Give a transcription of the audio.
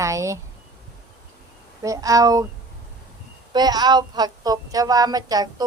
น ไปเอาผักตบชวามาจาก